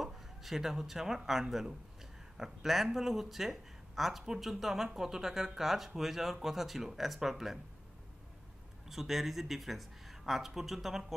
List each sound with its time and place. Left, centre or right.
0.0 s speech: centre
8.8 s speech: centre